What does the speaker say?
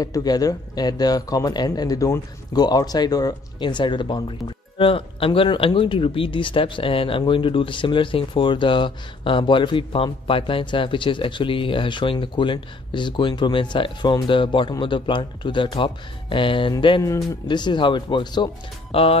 Together at the common end, and they don't go outside or inside of the boundary. I'm going to repeat these steps, and I'm going to do the similar thing for the boiler feed pump pipelines, which is actually showing the coolant which is going from inside, from the bottom of the plant to the top, and then this is how it works. So